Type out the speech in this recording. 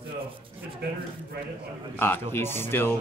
He's still.